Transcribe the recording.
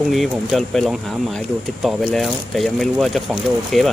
รุ่งนี้ผมจะไปลองหาหมายดูติดต่อไปแล้ว แต่ยังไม่รู้ว่าเจ้าของจะโอเคป่ะ